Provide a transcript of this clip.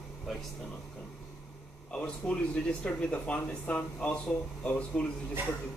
Pakistan, Afghan. Our school is registered with Afghanistan. Also, our school is registered with